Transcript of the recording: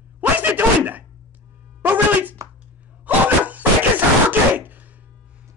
Why is it doing that? But really, who the frick is honking?